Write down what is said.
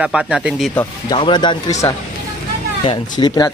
Dapat natin dito. Diyan ka muna daan, Chris, ha. Yan, silipin natin.